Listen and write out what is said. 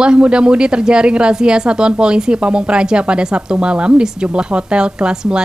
Muda-mudi terjaring razia Satuan Polisi Pamong Praja pada Sabtu malam di sejumlah hotel kelas.